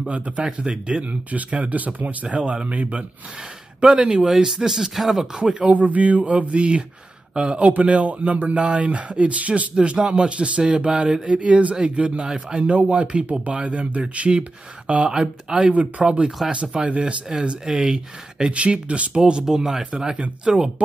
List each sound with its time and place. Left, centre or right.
0.1 s speech: right
2.2 s speech: right
2.7 s speech: right
3.8 s speech: right
4.3 s speech: centre
5.2 s speech: centre
5.7 s speech: right
9.8 s speech: right
15.7 s speech: right
18.5 s speech: right
19.4 s speech: centre
20.2 s speech: right